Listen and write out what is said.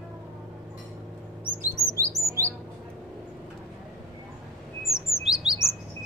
(no speech)